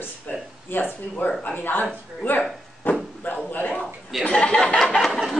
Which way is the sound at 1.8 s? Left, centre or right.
Left.